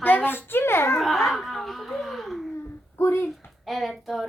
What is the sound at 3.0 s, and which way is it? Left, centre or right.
Speech, left.